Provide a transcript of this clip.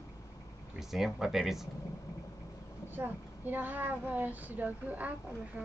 Do we see him? What babies? So, you know how I have a Sudoku app on my phone?